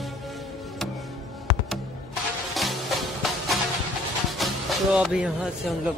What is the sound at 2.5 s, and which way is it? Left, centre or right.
Music, centre.